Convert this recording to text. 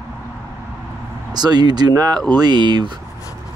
So you do not leave.